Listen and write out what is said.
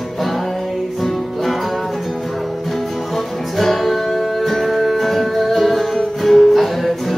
ไป สู่ปลายทางของเธอ อาจจะ